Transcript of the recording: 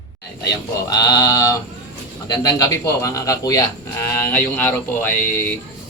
Ayan po. Magandang gabi po, mga kakuya. Ngayong araw po ay